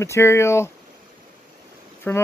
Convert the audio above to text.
Material from